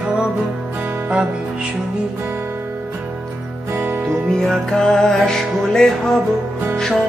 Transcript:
হব আমি সুনীল, তুমি আকাশ হলে হব।